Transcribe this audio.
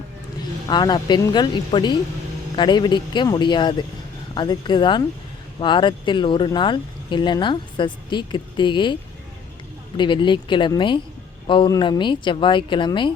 ஆனால் பெண்கள் இப்படி கடைபிடிக்க முடியாது. அதுக்கு தான் வாரத்தில் ஒரு நாள், இல்லைன்னா சஷ்டி, கிருத்திகை, இப்படி வெள்ளிக்கிழமை, பௌர்ணமி, செவ்வாய்க்கிழமை.